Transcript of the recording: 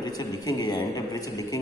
लिखेंगे या and temperature लिखेंगे।